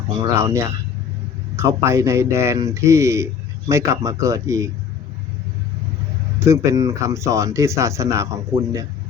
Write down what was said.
ของเราเนี่ย เขาไปในแดนที่ไม่กลับมาเกิดอีก ซึ่งเป็นคำสอนที่ศาสนาของคุณเนี่ย